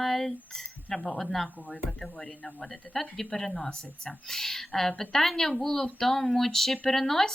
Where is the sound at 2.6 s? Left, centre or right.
Centre.